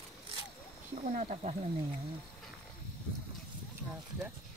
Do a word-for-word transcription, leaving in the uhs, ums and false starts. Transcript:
피곤하다고 하는 애야. 아, 그래?